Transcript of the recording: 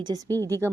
ತೇಜಸ್ವಿ ಇದೀಗ.